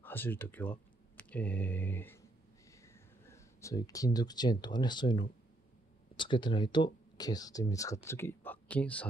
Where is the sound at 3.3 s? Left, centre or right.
Centre.